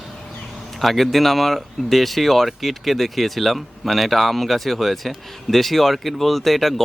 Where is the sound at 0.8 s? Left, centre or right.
Centre.